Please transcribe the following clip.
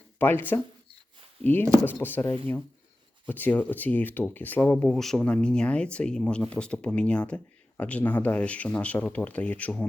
Пальця і безпосередньо оцієї втулки. Слава Богу, що вона міняється, її можна просто поміняти. Адже нагадаю, що наша роторта є чугун.